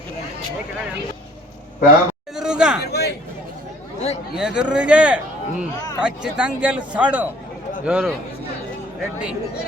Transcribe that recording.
ఎదురుగా ఎదురుగే ఖచ్చితంగా గెలుస్తాడు. ఎవరు? రెడ్డి.